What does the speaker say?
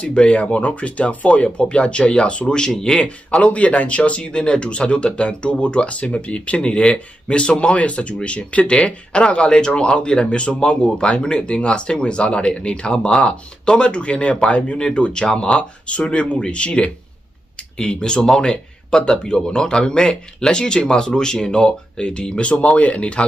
ဘယ်ယံပေါ့နော် Christian Ford ရဲ့ဖော်ပြချက်အရဆိုလို့ရှိရင် အလုံးသိတဲ့အတိုင်း Chelsea အသင်းနဲ့အတူစာချုပ်သက်တမ်းတိုးဖို့အတွက်အဆင်မပြေဖြစ်နေတဲ့ Mason Mount ရဲ့ situation ဖြစ်တယ်။အဲ့ဒါကလည်းကျွန်တော်အားလုံးသိတဲ့အတိုင်း Mason Mount ကို Bayern Munich အသင်းကစိတ်ဝင်စားလာတဲ့အနေအထားမှာ Thomas Tuchel နဲ့ Bayern Munich တို့ကြားမှာဆွေးနွေးမှုတွေရှိတယ်။ဒီ Mason Mount နဲ့ပတ်သက်ပြီးတော့ပေါ့နော်။ဒါပေမဲ့လက်ရှိအချိန်မှာဆိုလို့ရှိရင်တော့ဒီ Mason Mount ရဲ့အနေထား